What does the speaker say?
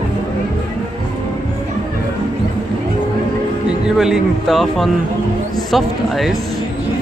Gegenüberliegend davon Softeis.